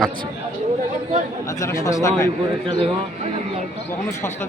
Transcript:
আচ্ছা। আর যারা সস্তা খায়, কখনো সস্তা।